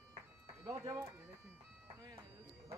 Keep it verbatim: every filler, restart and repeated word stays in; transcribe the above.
C'est bon, entièrement.